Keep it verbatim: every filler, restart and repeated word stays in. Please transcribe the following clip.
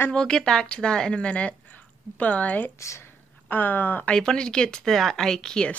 And we'll get back to that in a minute, but uh, I wanted to get to the IKEA.